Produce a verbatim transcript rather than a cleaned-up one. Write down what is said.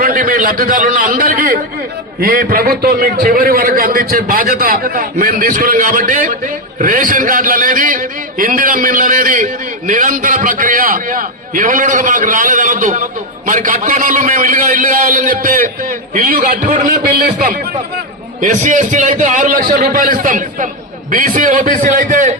మీ లబ్ధిదారులు ఉన్న అందరికీ ఈ ప్రభుత్వం మీకు చివరి వరకు అందించే బాధ్యత మేము తీసుకున్నాం. కాబట్టి రేషన్ కార్డులు అనేది, ఇందిరమ్మ ఇల్లు అనేది నిరంతర ప్రక్రియ. ఎవరు మాకు రాలేదనొద్దు. మరి కట్టుకోని వాళ్ళు మేము ఇల్లు ఇల్లు కావాలని చెప్తే ఇల్లు కట్టుకుంటూనే బిల్లు ఇస్తాం. ఎస్సీ ఎస్టీలు అయితే ఆరు లక్షల రూపాయలు ఇస్తాం. బీసీ ఓబీసీలు అయితే.